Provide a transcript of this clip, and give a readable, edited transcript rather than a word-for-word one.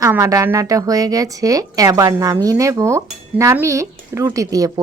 আমার রান্নাটা হয়ে গেছে, এবার নামিয়ে নেব। নামিয়ে রুটি দিয়ে।